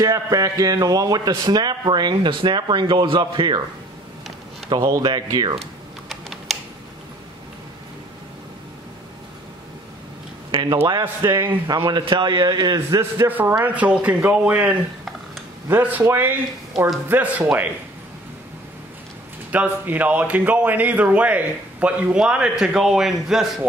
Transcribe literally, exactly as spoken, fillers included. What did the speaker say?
Shaft back in, the one with the snap ring, the snap ring goes up here to hold that gear. And the last thing I'm gonna tell you is this differential can go in this way or this way. It does, you know, it can go in either way, but you want it to go in this way.